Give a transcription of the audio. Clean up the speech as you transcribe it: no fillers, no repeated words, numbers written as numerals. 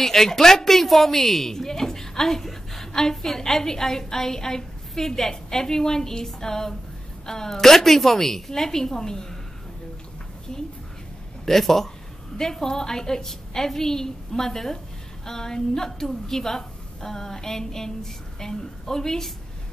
And clapping for me. Yes, I feel that everyone is clapping for me. Clapping for me. Okay. Therefore, I urge every mother not to give up and always.